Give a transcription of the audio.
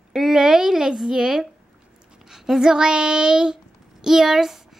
L'œil, les yeux, les oreilles, ears.